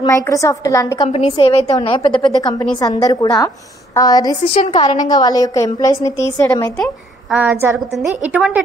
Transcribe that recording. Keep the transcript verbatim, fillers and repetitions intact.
Microsoft లాంటి companies ఏవైతే ఉన్నాయో పెద్ద పెద్ద కంపెనీస్ అందరూ కూడా రిసెషన్ కారణంగా వాళ్ళ యొక్క ఎంప్లాయీస్ని తీసేయడం అయితే జరుగుతుంది. ఇటువంటి.